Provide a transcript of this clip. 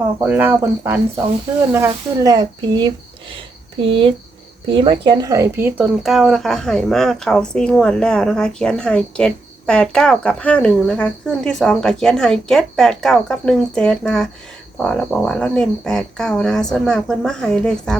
พ่อคนลาวเพิ่นฝันสองคืนนะคะคืนแรกผีมาเขียนให้ผีตนเก่านะคะให้มาเขาสี่งวดแล้วนะคะ เขียนให้789กับ51นะคะคืนที่สองก็เขียนให้789กับ17นะคะพอเราบอกว่าเราเน้น89นะคะส่วนมากเพิ่นมาให้เลขสาม